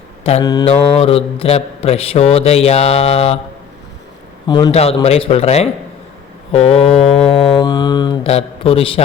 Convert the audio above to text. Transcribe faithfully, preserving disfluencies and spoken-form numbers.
தன்னோ ருத்ர பிரசோதயா. மூன்றாவது முறை சொல்கிறேன். ஓம் தத்புருஷ.